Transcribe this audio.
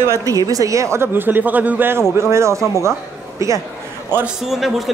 बात नहीं, ये भी सही है। और जब बुर्ज खलीफा का व्यू भी आएगा वो भी काफ़ी ज़्यादा औसम होगा, ठीक है। और सून मैं बुर्ज।